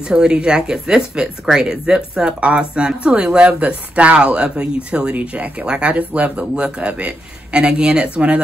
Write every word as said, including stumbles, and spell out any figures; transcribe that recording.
Utility jackets. This fits great. It zips up awesome. I absolutely love the style of a utility jacket. Like, I just love the look of it. And again, it's one of